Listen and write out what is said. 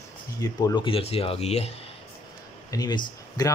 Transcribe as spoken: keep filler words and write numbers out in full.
ये पोलो किधर से आ गई है? एनीवेज।